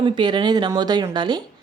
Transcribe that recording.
మీ పేరు అనేది నమోదై ఉండాలి.